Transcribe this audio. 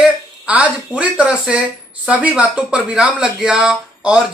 आज पूरी तरह से सभी बातों पर विराम लग गया और।